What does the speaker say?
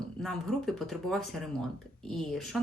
Нам в групі потребувався ремонт. І що